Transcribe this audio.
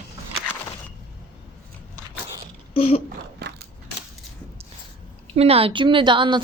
Mina, cümlede anlat.